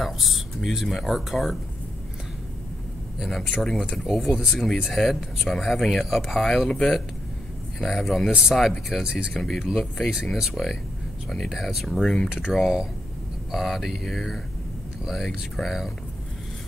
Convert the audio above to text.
Mouse. I'm using my art card, and I'm starting with an oval. This is going to be his head, so I'm having it up high a little bit, and I have it on this side because he's going to be facing this way. So I need to have some room to draw the body here, legs, ground.